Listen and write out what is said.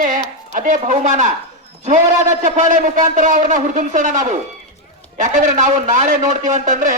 ಅದೇ ಬಹುಮಾನ. ಜೋರಾದ ಚಪ್ಪಾಳೆ ಮುಖಾಂತರ ಅವ್ರನ್ನ ಹುರಿದುಂಬಿಸೋಣ ನಾವು. ಯಾಕಂದ್ರೆ ನಾವು ನಾಳೆ ನೋಡ್ತೀವಂತಂದ್ರೆ.